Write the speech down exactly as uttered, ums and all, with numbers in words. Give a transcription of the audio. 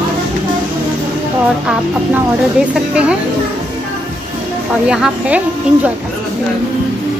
और आप अपना ऑर्डर दे सकते हैं और यहाँ पे इंजॉय कर सकते हैं।